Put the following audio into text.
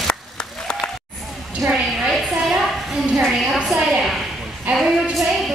Turning right side up and turning upside down. Every which way.